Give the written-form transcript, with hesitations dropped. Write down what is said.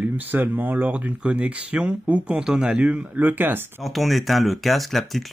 Allume seulement lors d'une connexion ou quand on allume le casque. Quand on éteint le casque, la petite